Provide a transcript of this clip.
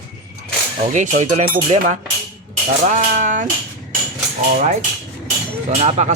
Okay, so ito lang yung problema. Taran! Alright. So napaka